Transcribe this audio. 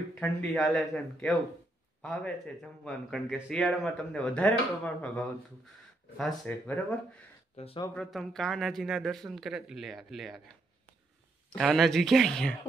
ઠંડી હાલે છે ને કેવું ભાવે છે જમવાનું, કારણ કે શિયાળામાં તમને વધારે પ્રમાણમાં ભાવતું હશે, બરાબર? તો સૌપ્રથમ કાનાજીના દર્શન કરે. લે લે, કાનાજી ક્યાં ગયા?